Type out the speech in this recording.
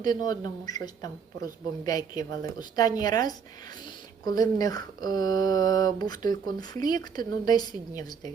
Один одному щось там порозбомбякивали. Останній раз, коли в них був той конфлікт, ну 10 днів, здається.